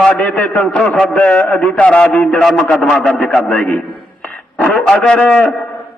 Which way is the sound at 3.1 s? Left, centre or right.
Left.